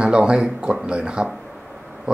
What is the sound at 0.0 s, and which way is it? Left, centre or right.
A man's voice, centre.